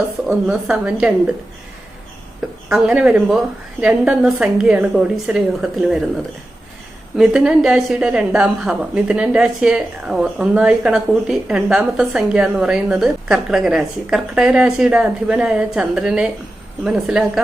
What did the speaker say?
+ 1 = 2. അങ്ങനെ വരുമ്പോൾ 2 എന്ന സംഖ്യയാണ് കോടീശ്വര യോഗത്തിൽ വരുന്നത്. മിഥുനൻ രാശിയുടെ രണ്ടാം ഭാവം, മിഥുനൻ രാശിയെ ഒന്നായി കണക്കൂട്ടി രണ്ടാമത്തെ സംഖ്യ എന്ന് പറയുന്നത് കർക്കിടക രാശി. കർക്കിടക രാശിയുടെ അധിപനായ ചന്ദ്രനെ മനസ്സിലാക്കാം.